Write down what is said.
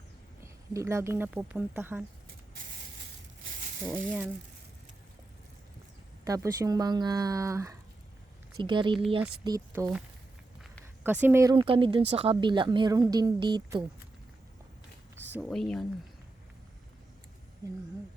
Hindi laging napupuntahan. So, ayan. Tapos yung mga sigarilyas dito. Kasi meron kami dun sa kabila, meron din dito. So, ayan. Ayan.